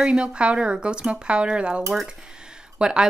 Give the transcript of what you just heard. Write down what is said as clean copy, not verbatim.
Milk powder or goat's milk powder, that'll work. What I